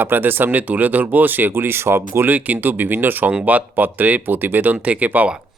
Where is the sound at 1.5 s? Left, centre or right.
Right.